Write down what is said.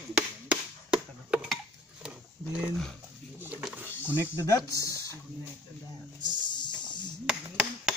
Then connect the dots.